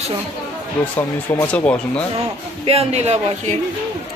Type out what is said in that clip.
So'm. 90 ming so'mgacha bor shundan. Bu yoqdagilar bor keyin.